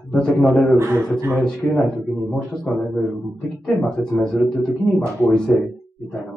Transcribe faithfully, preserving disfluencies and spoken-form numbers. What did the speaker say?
分析のレベルで説明しきれないときに、もう一つのレベルを持ってきて、まあ、説明するっていうときに、まあ、合理性みたいな。